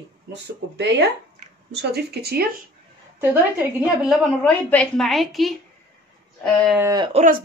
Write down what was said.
نص كوباية، مش هضيف كتير. تقدري تعجنيها باللبن الرايب، بقت معاكي قرص.